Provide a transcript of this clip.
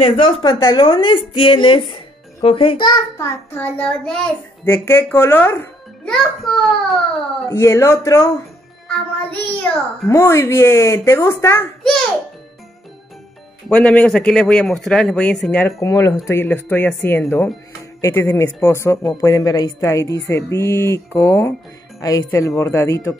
Tienes dos pantalones, tienes... Coge. Dos pantalones. ¿De qué color? Rojo. ¿Y el otro? Amarillo. Muy bien. ¿Te gusta? Sí. Bueno, amigos, aquí les voy a mostrar, les voy a enseñar cómo lo estoy haciendo. Este es de mi esposo, como pueden ver ahí está, ahí dice Vico. Ahí está el bordadito.